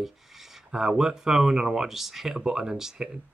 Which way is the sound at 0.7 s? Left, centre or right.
Centre.